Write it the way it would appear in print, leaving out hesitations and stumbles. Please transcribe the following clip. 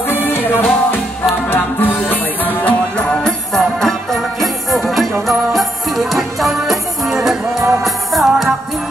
พี่ละพอความรักพี่ไม่มีรอหลอกบอกตามตรงที่โอ้เจ้ารอพี่คนจนไม่มีเรื่องพอรอรักพี่